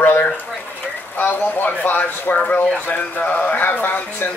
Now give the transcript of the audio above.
Brother. 1.5 square bills and half ounce and